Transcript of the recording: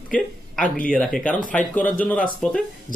আগলিয়ে রাখে, কারণ ফাইট করার জন্য রাজপথে।